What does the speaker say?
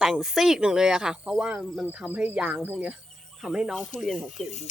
แต่งซีกหนึ่งเลยอะค่ะ เพราะว่ามันทำให้ยางพวกเนี้ยทำให้น้องทุเรียนของเก่งดู